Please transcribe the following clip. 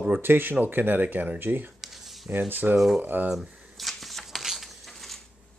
Rotational kinetic energy. And so